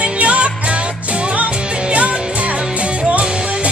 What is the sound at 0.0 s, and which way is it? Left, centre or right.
Music, right.